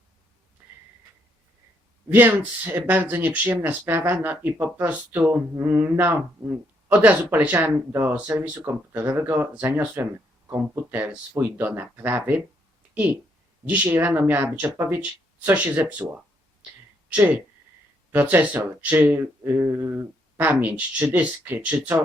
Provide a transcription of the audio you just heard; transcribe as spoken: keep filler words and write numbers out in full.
Więc bardzo nieprzyjemna sprawa, no i po prostu, no, od razu poleciałem do serwisu komputerowego, zaniosłem komputer swój do naprawy i dzisiaj rano miała być odpowiedź, co się zepsuło. Czy procesor, czy yy, pamięć, czy dysk, czy co.